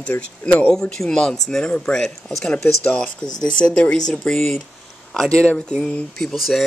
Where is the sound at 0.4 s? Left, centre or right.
Left.